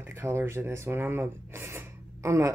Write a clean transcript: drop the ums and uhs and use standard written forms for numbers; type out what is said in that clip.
The colors in this one, I'm a